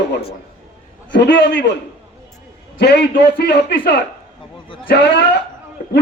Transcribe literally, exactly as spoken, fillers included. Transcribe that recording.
করবো না। শুধু আমি বলি, যেই দোষী অফিসার যারা।